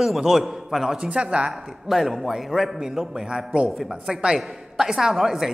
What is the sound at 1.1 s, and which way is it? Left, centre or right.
Speech, right.